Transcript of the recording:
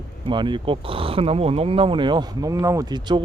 많이 있고 큰 나무, 녹나무네요. 녹나무 뒤쪽.